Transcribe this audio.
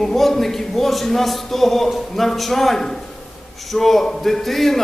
Угодники Божі нас того навчають, що дитина.